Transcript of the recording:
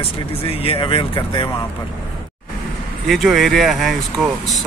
Facilities है ये avail करते हैं वहाँ पर। ये जो एरिया है इसको।